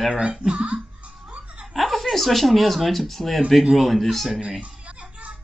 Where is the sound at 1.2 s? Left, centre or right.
Right.